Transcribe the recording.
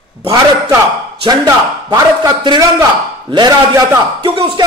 भारत का झंडा, भारत का तिरंगा लहरा दिया था, क्योंकि उसके